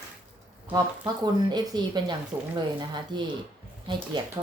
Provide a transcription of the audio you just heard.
ขอบพระคุณ FC เป็นอย่างสูงเลยนะคะ ที่ให้เกียรติเข้า